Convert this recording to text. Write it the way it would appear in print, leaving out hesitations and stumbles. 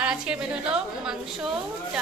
আর আজকের মেনু হলো মাংস।